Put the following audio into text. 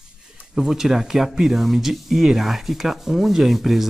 Eu vou tirar aqui a pirâmide hierárquica, onde a empresa